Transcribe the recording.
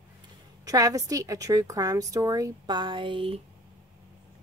Travesty, A True Crime Story by